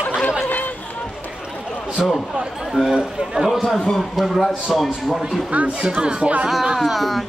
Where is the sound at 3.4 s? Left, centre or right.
Centre.